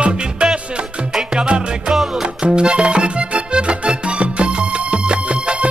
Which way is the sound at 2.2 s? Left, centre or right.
Right.